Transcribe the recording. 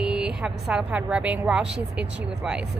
We have the saddle pad rubbing while she's itchy with lice.